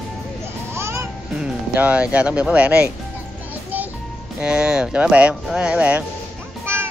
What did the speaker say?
Ừ, rồi chào tạm biệt mấy bạn đi. À, chào mấy bạn, bye bye bạn.